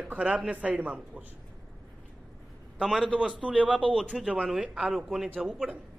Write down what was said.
ખરાબને સાઈડમાં મૂકો છો. તમારે તો વસ્તુ લેવા બહુ ઓછું જવાનું હોય, આ લોકોને જવું પડે ને.